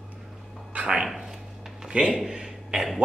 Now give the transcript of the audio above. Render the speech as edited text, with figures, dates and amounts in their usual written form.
Time. Okay? And